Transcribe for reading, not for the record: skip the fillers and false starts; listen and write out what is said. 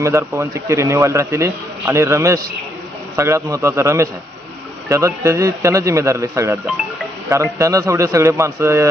जिम्मेदार पवनचक्की रिन्यूवाले राहतील आणि रमेश, सगळ्यात महत्त्वाचा रमेश आहे, त्यांना जिम्मेदारी सगळ्यात जास्त, कारण त्यांनाच एवढे सगळे माणसं.